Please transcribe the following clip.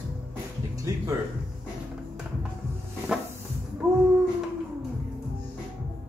The clipper.